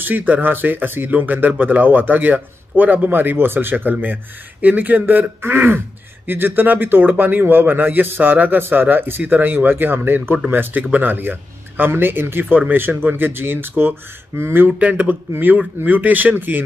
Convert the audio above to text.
उसी तरह से असीलों के अंदर बदलाव आता गया और अब हमारी वो असल शक्ल में है। इनके अंदर ये जितना भी तोड़ पानी हुआ हुआ ना, ये सारा का सारा इसी तरह ही हुआ कि हमने इनको डोमेस्टिक बना लिया, हमने इनकी फॉर्मेशन को, इनके जीन्स को म्यूटेशन की।